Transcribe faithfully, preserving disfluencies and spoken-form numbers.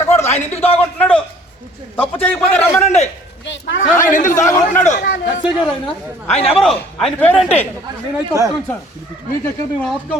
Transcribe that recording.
ఆయన ఎందుకు దాగుంటున్నాడు? తప్పు చేయకపోతే రమ్మనండి. ఆయన ఎందుకు దాగుంటున్నాడు? ఎస్ఐ గారు ఆయన. ఆయన ఎవరు? ఆయన పేరేంటి? నేనైతే ఒప్పుకోను సార్. మీకు ఎక్కడ మేము ఆపుగా.